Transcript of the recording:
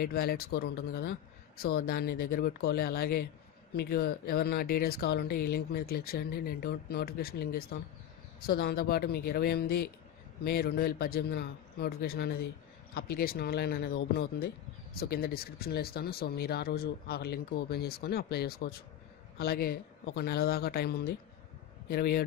Wallet score ఉంటుంది కదా, so దాన్ని దగ్గర పెట్టుకోవాలి. అలాగే మీకు ఎవరన్నా డీటెయిల్స్ కావాలంటే ఈ లింక్ మీద క్లిక్ చేయండి, నేను నోటిఫికేషన్ లింక్ ఇస్తాను. సో దాంతోపాటు మీకు 28 మే 2018 నోటిఫికేషన్ అనేది అప్లికేషన్ ఆన్లైన్ అనేది ఓపెన్ అవుతుంది. సో కింద డిస్క్రిప్షన్లో ఇస్తాను. సో మీరు ఆ రోజు ఆ లింక్ ఓపెన్ చేసుకొని అప్లై చేసుకోవచ్చు. అలాగే ఒక నెల దాకా టైం ఉంది, 27.